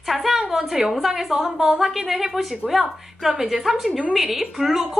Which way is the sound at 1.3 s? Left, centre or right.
Right.